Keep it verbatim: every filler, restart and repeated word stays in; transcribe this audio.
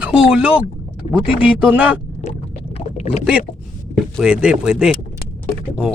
Hulog. Buti dito na. Lupit. Pwede, pwede.